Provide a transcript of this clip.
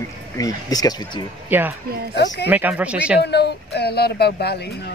We discuss with you. Yeah. Yes. Okay. Make conversation. We don't know a lot about Bali.